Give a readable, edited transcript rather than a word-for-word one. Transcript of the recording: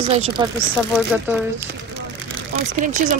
Не знаю, что папе с собой готовить. Он с крем-чизом.